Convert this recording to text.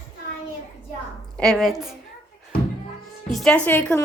Tane yapacağım. Evet. İstersen yakın.